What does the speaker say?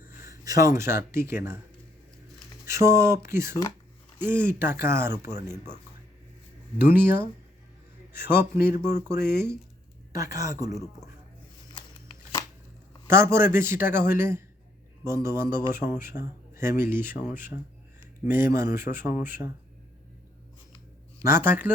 সংসার টিকে না। সব কিছু এই টাকার উপরে নির্ভর করে। দুনিয়া সব নির্ভর করে এই টাকাগুলোর উপর। তারপরে বেশি টাকা হইলে বন্ধু বান্ধবও সমস্যা, ফ্যামিলি সমস্যা, মেয়ে মানুষও সমস্যা, না থাকলেও।